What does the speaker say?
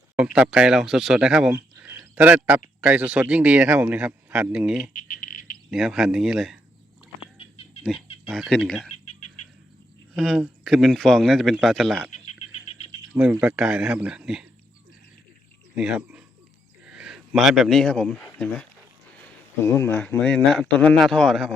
ผมตับไก่เราสดๆนะครับ ผม ถ้าได้ตับไก่สดๆยิ่งดีนะครับ ผมนี่ครับหั่นอย่างนี้ นี่ครับหั่นอย่างนี้เลย นี่ปลาขึ้นอีกแล้ว ขึ้นเป็นฟองน่าจะเป็นปลาฉลาด ไม่เป็นปลากายนะครับนะนี่ นี่ครับ ไม้แบบนี้ครับผมเห็นไหม ผมขึ้นมานี่นะต้นนั้นหน้าท่อนะครับผม